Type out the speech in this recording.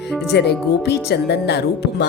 જેને ગોપી ચંદનના રૂપમાં.